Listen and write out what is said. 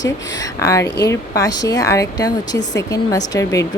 আর এর পাশে আরেকটা হচ্ছে second master bedroom.